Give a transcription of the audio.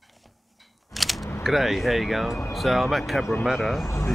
G'day, how you going? So I'm at Cabramatta.